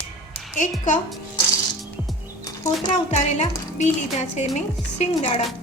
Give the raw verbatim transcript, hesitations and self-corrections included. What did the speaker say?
એક કપ ફોતરા ઉતારેલા બી લીધા છે મેં, શિંગદાણા.